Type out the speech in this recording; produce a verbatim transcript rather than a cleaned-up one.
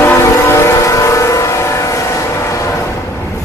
(no speech)